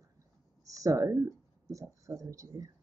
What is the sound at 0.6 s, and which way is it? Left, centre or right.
Speech, right.